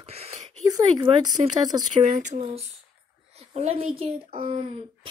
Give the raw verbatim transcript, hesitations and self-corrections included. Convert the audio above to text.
He's like right the same size as tarantulas. Well, let me get um.